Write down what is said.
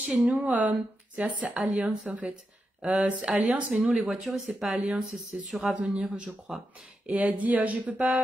Chez nous, c'est Alliance en fait. C'est Alliance, mais nous les voitures, c'est pas Alliance, c'est Suravenir, je crois. Et elle dit, je peux pas.